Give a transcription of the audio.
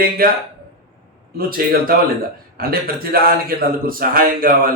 నువ్వు చేయగలుగుతావా లేదా? అంటే ప్రతిదానికి నలుగురు సహాయం కావాలి.